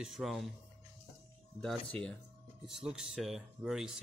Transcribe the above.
Is from Dacia. It looks very